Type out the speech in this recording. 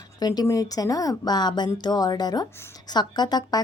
20 minutes ಏನೋ ಬಂತು order. ಸಖತ್ತಾಗಿ ಪ್ಯಾಕ್.